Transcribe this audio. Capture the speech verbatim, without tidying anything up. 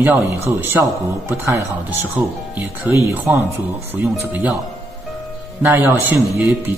药以后效果不太好的时候，也可以换作服用这个药，耐药性也比。